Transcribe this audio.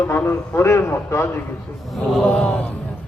মানুষ পরের মহতাজ অই গেছে।